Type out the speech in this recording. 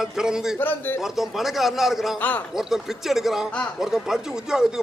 பிறந்து ஒருத்தன் பணக்காரனா இருக்கிறான், ஒருத்தன் பிச்சை எடுக்கிறான், ஒருத்தன் படிச்சு உத்தியோகத்துக்கு.